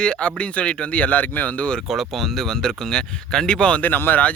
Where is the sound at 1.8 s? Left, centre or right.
Centre.